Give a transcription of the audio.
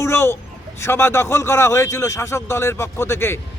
পৌরসভা দখল করা হয়েছিল শাসক দলের পক্ষ থেকে।